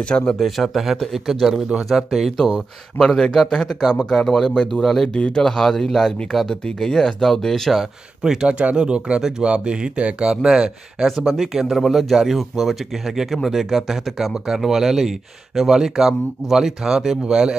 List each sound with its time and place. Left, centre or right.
0.0 s speech: centre
0.4 s speech: centre
2.3 s speech: centre
5.1 s speech: centre
8.2 s speech: centre
11.1 s speech: centre